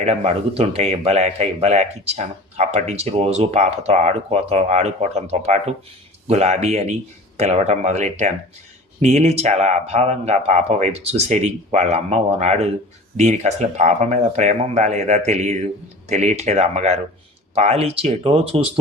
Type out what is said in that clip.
అడుగుతుంటే ఇవ్వలేక ఇవ్వలేక ఇచ్చాను. అప్పటి నుంచి రోజు పాపతో ఆడుకోవటంతో పాటు గులాబీ అని పిలవటం మొదలెట్టాను. నీలి చాలా అభావంగా పాప వైపు చూసేది. వాళ్ళ అమ్మ ఓనాడు, దీనికి అసలు పాప మీద ప్రేమ ఉందా లేదా తెలియట్లేదు అమ్మగారు, పాలిచ్చి ఎటో చూస్తూ.